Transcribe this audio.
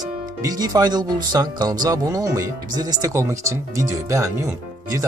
Bilgiyi faydalı bulduysan kanalımıza abone olmayı ve bize destek olmak için videoyu beğenmeyi unutma. Bir